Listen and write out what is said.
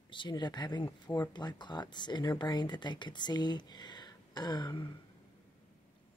She ended up having 4 blood clots in her brain that they could see.